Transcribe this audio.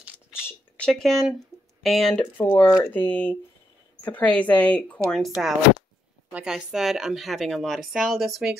chicken and for the caprese corn salad. Like I said, I'm having a lot of salad this week.